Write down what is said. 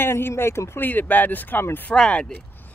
He may complete it by this coming Friday.